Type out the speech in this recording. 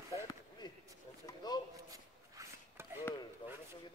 셋, 준비. 왼쪽 이동. 둘, 자, 오른쪽 이동.